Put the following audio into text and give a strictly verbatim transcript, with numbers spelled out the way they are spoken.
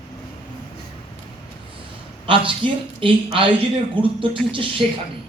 আজকের এই আয়োজনের গুরুত্বটি হচ্ছে সেখানে।